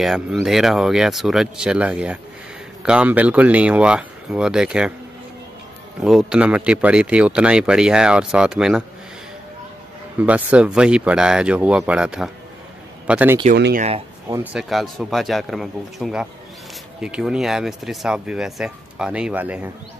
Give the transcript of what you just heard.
अंधेरा हो गया, सूरज चला गया, काम बिल्कुल नहीं हुआ। वो देखें, वो उतना मट्टी पड़ी थी, उतना ही पड़ी है, और साथ में ना बस वही पड़ा है जो हुआ पड़ा था। पता नहीं क्यों नहीं आया। उनसे कल सुबह जाकर मैं पूछूंगा कि क्यों नहीं आया। मिस्त्री साहब भी वैसे आने ही वाले हैं।